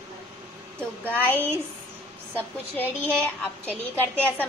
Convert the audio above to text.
तो गाइस सब कुछ रेडी है, आप चलिए करते हैं।